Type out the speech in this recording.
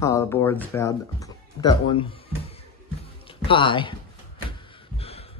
Oh, the board's bad. That one. Hi.